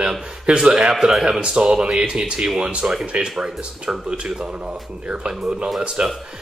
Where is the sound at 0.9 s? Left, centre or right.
Centre.